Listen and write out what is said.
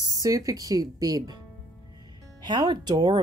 Super cute bib. How adorable.